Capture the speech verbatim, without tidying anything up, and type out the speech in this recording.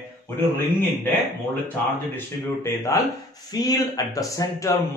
ഒരു റിങ്ങിന്റെ മുകളിൽ ചാർജ് ഡിസ്ട്രിബ്യൂട്ട് ചെയ്താൽ field at the center.